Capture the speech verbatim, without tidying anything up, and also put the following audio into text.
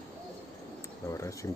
La verdad es.